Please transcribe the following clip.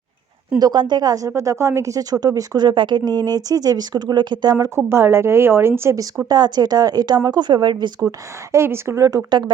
দোকান থেকে আসার পর দেখো আমি কিছু ছোটো বিস্কুটের প্যাকেট নিয়ে নিয়েছি, যে বিস্কুটগুলো খেতে আমার খুব ভালো লাগে। এই অরেঞ্জ যে বিস্কুটটা আছে এটা আমার খুব ফেভারিট বিস্কুট। এই বিস্কুটগুলো টুকটাক।